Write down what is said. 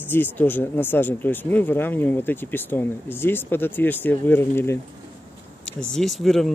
Здесь тоже насажен, то есть мы выравниваем вот эти пистоны. Здесь под отверстие выровняли, здесь выровняли.